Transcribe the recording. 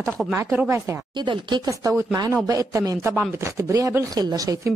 هتاخد معاكي ربع ساعة كده. الكيكه استوت معانا وبقت تمام. طبعا بتختبريها بالخله، شايفين.